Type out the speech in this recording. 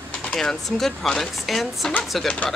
And some good products and some not so good products.